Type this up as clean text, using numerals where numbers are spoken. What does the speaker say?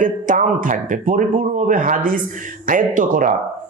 তাম থাকবে, পরিপূর্ণভাবে হাদিস আয়ত্ত করা।